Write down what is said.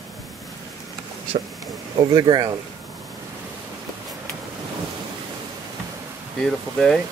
So, over the ground. Beautiful day.